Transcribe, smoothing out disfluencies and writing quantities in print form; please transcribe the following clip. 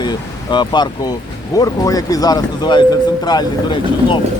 Парку Горького, який зараз називається Центральний, до речі, знов.